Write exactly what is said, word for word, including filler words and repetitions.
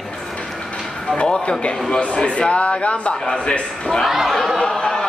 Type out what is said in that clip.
オッケーオッケー。さあガンバ。はずです。